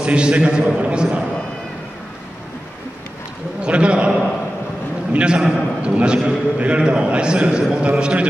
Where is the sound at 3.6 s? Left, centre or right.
Centre.